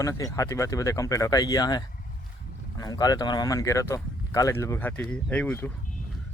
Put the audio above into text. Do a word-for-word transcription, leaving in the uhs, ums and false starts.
નથી. હાથી બાથી બધે કમ્પ્લીટ હકાઈ ગયા હે. અને હું કાલે તમારા મામાને ઘેર હતો, કાલે જ લગભગ હાથી આવ્યું હતું.